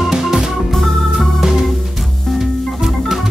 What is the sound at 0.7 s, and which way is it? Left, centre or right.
Organ, centre.